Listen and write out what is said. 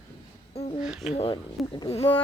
Good morning.